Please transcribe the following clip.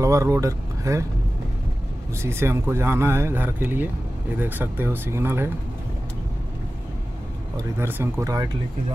Alwar road है, उसी से हमको जाना है घर के लिए। ये देख सकते हो सिग्नल है और इधर से हमको राइट लेके।